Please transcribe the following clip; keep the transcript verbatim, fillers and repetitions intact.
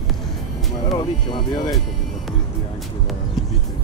Però lì c'è un abbiamo detto che li ha presi anche da.